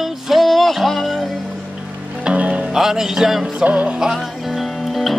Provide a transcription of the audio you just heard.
So high, and he jumped so high.